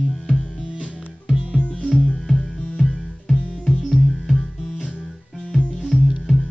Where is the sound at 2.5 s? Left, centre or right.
Left.